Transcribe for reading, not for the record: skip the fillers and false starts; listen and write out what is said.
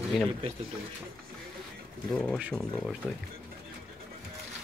Bine. E peste 21. 21, 22.